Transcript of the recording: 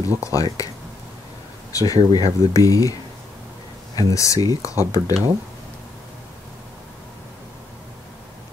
Look like. So here we have the B and the C, Claude Braudel.